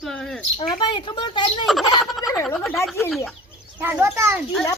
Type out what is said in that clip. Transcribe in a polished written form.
હવે ભાઈ એટલો બધો ટાઈમ નહીં હે, આપણે રેડો કઢાજીએ લે. હેડો તાન.